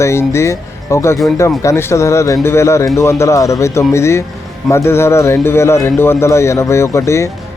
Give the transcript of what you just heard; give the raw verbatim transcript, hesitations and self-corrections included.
అయింది. ఒక క్వింటం కనిష్ట ధర రెండు వేల రెండు వందల అరవై తొమ్మిది, మధ్య ధర రెండు వేల రెండు వందల ఎనభై ఒకటి.